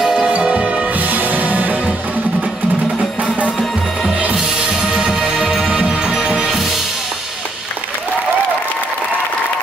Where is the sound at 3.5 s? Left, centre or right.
Centre.